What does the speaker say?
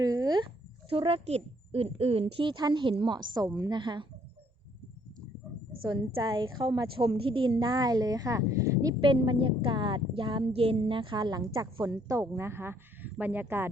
รือธุรกิจอื่น ๆ ที่ท่านเห็นเหมาะสมนะคะ สนใจเข้ามาชมที่ดินได้เลยค่ะ นี่เป็นบรรยากาศยามเย็นนะคะ หลังจากฝนตกนะคะ บรรยากาศ